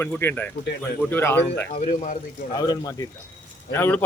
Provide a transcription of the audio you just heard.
പെൺകുട്ടി ഉണ്ടായി, പെൺകുട്ടി ഒരാളുണ്ടായി. അവര് മാറി നിൽക്കുകയാണ്. അവരൊന്നും മാറ്റിയില്ല. ഞാൻ ഇവിടെ.